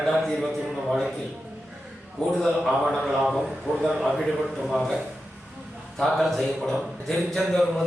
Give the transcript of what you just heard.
2023 வழக்கில் கூடுதல் ஆவணங்களாகவும் கூடுதல் அபிடவிட்டுமாக தாக்கல் செய்யப்படும். திருச்செந்தூர்.